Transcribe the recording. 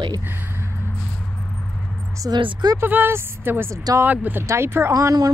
So there's a group of us. There was a dog with a diaper on when